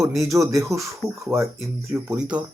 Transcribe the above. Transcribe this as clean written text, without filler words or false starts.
নিজ দেহ সুখ বা ইন্দ্রিয় পরিতর্পণ।